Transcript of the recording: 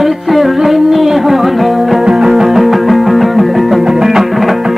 سر نهالان.